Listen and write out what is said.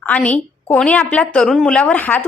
आणि कोणी आपल्या तरुण मुलावर हात.